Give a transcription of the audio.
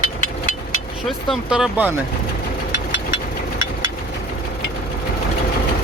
Щось там тарабане.